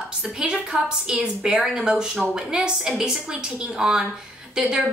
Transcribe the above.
The Page of Cups is bearing emotional witness and basically taking on, they're